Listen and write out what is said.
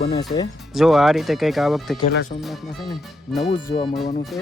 બને છે. જો આ રીતે કંઈક આ વખતે ઘેલા સોમનાથમાં છે ને નવું જ જોવા મળવાનું છે.